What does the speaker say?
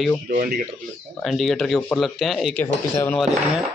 जो इंडिकेटर पे लगते हैं, इंडिकेटर के ऊपर लगते हैं। AK-47 वाले भी हैं।